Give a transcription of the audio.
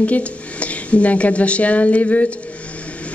Mindenkit, minden kedves jelenlévőt.